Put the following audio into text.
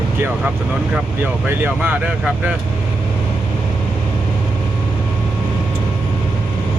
เกี่ยวครับถนนครับเลี้ยวไปเลี้ยวมาเด้อครับเด้อ